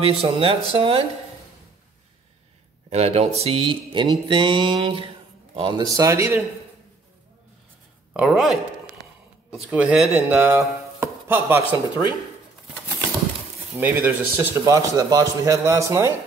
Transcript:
Obvious on that side. And I don't see anything on this side either. All right, let's go ahead and pop box number 3. Maybe there's a sister box to that box we had last night.